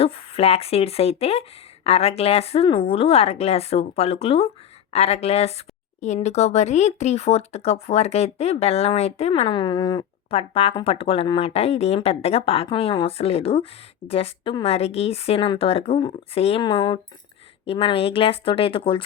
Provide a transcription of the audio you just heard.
Flax seeds అయితే అర glass నువ్వులు, అర గ్లాసు పలుకులు, అర గ్లాసు ఎండు కొబ్బరి, 3/4 కప్ వరకు అయితే బెల్లం అయితే మనం పాకం పట్టుకోవాలన్నమాట. ఇదేం పెద్దగా పాకం ఏం అవసరం లేదు, జస్ట్ మరిగేసినంత వరకు సేమ్ మనం ఏ గ్లాస్ తోటి అయితే కొలుచు.